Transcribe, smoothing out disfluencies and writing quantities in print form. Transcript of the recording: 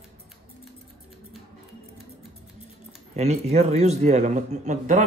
يعني هي الريوس ديالها ما تضربش.